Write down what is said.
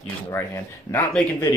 Using the right hand, not making videos.